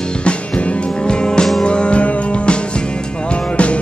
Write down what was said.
Though I was a part of.